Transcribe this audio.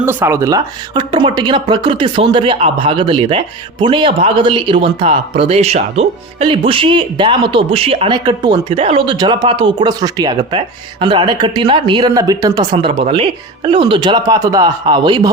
ಸಾಲೋದಿಲ್ಲ, ಅಷ್ಟರ ಮಟ್ಟಿಗಿನ ಪ್ರಕೃತಿ ಸೌಂದರ್ಯ ಆ ಭಾಗದಲ್ಲಿದೆ. ಪುಣೆಯ ಭಾಗದಲ್ಲಿ ಇರುವಂತಹ ಪ್ರದೇಶ ಅದು. ಅಲ್ಲಿ ಬುಷಿ ಡ್ಯಾಮ್ ಅಥವಾ ಬುಷಿ ಅಣೆಕಟ್ಟು ಅಂತಿದೆ. ಅಲ್ಲೊಂದು ಜಲಪಾತವು ಕೂಡ ಸೃಷ್ಟಿಯಾಗುತ್ತೆ. ಅಂದ್ರೆ ಅಣೆಕಟ್ಟಿನ ನೀರನ್ನು ಬಿಟ್ಟಂತ ಸಂದರ್ಭದಲ್ಲಿ ಅಲ್ಲಿ ಒಂದು ಜಲಪಾತದ ಆ ವೈಭವ.